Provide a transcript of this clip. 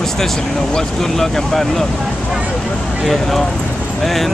Superstition, you know, what's good luck and bad luck, you know. And.